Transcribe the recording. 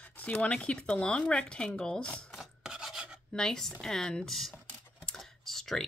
So you want to keep the long rectangles nice and straight.